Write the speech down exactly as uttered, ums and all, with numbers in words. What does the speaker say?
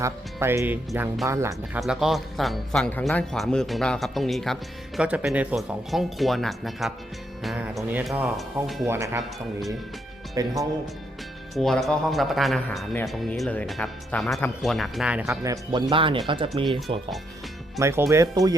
ครับไปยังบ้านหลักนะครับ แล้วก็ฝั่งฝั่งทางด้านขวามือของเราครับ ตรงนี้ครับก็จะเป็นในส่วนของห้องครัวหนักนะครับอ่าตรงนี้ก็ห้องครัวนะครับ ตรงนี้เป็นห้อง ครัวแล้วก็ห้องรับประทานอาหารเนี่ยตรงนี้เลยนะครับ สามารถทำครัวหนักได้นะครับในบนบ้านเนี่ยก็จะมีส่วนของ ไมโครเวฟตู้เย็น